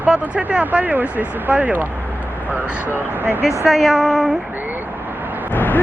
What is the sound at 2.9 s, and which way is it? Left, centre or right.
Speech, right.